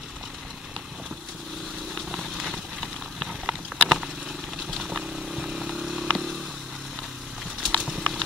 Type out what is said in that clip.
(no speech)